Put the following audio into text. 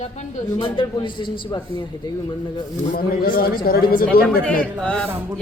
विमानतळ पोलीस स्टेशनची बातमी आहे ते विमाननगर. विमाननगर आणि खराडीमध्ये दोन घटना आहेत.